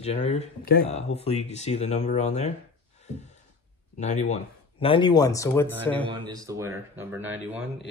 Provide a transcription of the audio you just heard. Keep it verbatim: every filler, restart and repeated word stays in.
Generator. Okay. Uh, hopefully you can see the number on there. ninety-one. ninety-one. So what's uh... ninety-one is the winner. Number ninety-one.